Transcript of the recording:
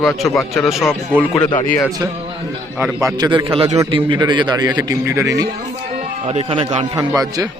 পাচ্ছ বাচ্চারা সব গোল করে দাঁড়িয়ে আছে, আর বাচ্চাদের খেলার জন্য টিম লিডার এই যে দাঁড়িয়ে আছে, টিম লিডার ইনি। আর এখানে গান টান বাজছে।